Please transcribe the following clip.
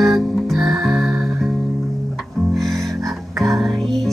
った赤い。